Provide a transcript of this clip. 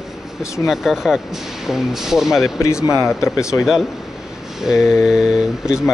Es una caja con forma de prisma trapezoidal, un prisma